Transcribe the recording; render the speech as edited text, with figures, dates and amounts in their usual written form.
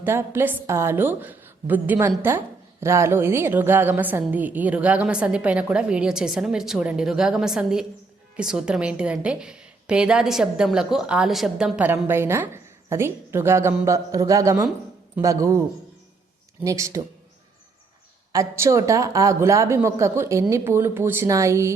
Plus ఆలు బుద్ధిమంత రాలు. ఇది రుగాగమ సంధి. ఈ రుగాగమ సంధి పైన కూడా వీడియో చేశాను, మీరు చూడండి. రుగాగమ సంధికి సూత్రం ఏంటిదంటే పేదాది శబ్దములకు ఆలు శబ్దం పరంబైన అది రుగాగమం బగు. నెక్స్ట్, అచ్చోట ఆ గులాబీ మొక్కకు ఎన్ని పూలు పూచినాయి?